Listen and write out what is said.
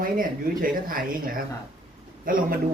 ไว้เนี่ยอยู่เฉยๆก็ถ่ายเองเหรอครับ ครับ แล้วเรามาดู